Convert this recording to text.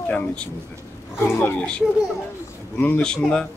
Kendi içimizde bu durumları yaşayarak. Bunun dışında.